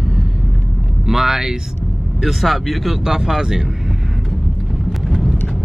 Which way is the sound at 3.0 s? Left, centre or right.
Centre.